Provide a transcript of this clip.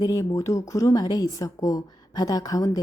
들이 모두 구름 아래 있었고 바다 가운데.